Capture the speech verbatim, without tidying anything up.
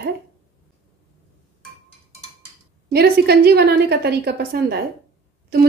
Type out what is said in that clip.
है। मेरा शिकंजी बनाने का तरीका पसंद आए तो।